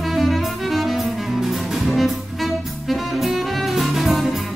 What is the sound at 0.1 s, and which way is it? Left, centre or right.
Music, centre.